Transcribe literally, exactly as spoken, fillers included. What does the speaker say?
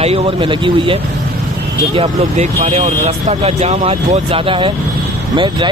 Flyover में लगी हुई है, जो कि आप लोग देख पा रहे हैं। और रास्ता का जाम आज बहुत ज़्यादा है। मैं ड्राइव।